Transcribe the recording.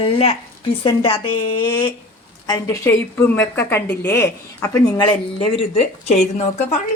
നല്ല പിസന്റെ അതേ അതിന്റെ ഷേപ്പും ഒക്കെ കണ്ടില്ലേ? അപ്പം നിങ്ങളെല്ലാവരും ഇത് ചെയ്ത് നോക്കുക.